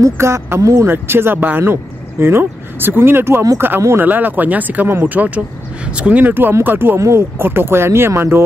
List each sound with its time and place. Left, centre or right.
0.0 s speech: right
0.8 s speech: right
7.0 s speech: right